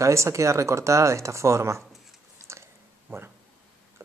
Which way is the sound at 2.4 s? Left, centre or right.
Right.